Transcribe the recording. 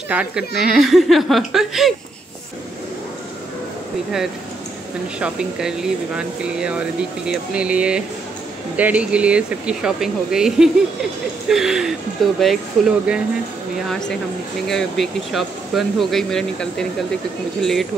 Start करते हैं। इधर मैंने शॉपिंग कर ली विवान के लिए और अदी के लिए, अपने लिए, डैडी के लिए, सबकी शॉपिंग हो गई। 2 बैग फुल हो गए हैं। यहाँ से हम निकलेंगे। बेकरी शॉप बंद हो गई मेरा निकलते निकलते, क्योंकि मुझे लेट हो।